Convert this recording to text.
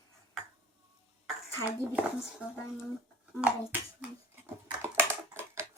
Terliği bitmiş babaannem. Onu da.